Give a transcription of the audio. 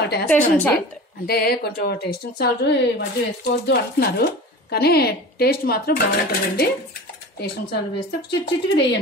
వేస్తానండి. అంటే కొంచెం టేస్టింగ్ సాల్ట్ ఈ మధ్య వేసుకోవద్దు అంటున్నారు, కానీ టేస్ట్ మాత్రం బాగుంటుందండి. టేస్టింగ్ సాల్ట్ వేస్తే చిట్టుగా వేయండి.